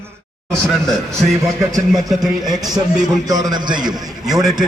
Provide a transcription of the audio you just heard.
President Shri Vakkachan Mattathil ex-MP ഉദ്ഘാടനം ചെയ്യും. Unit.